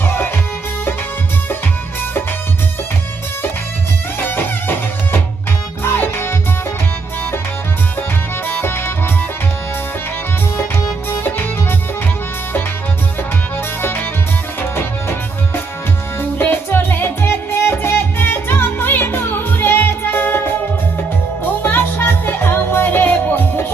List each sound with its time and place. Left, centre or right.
0.0 s music: left
4.2 s music: left
8.4 s music: left
11.1 s music: left
13.8 s music: left
16.4 s music: left
21.6 s music: left